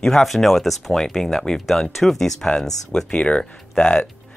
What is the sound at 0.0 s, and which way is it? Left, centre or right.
Speech, centre.